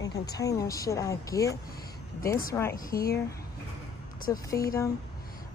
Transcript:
In containers, should I get this right here to feed them?